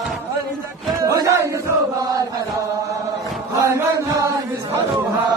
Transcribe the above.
وزين سوق الحلال.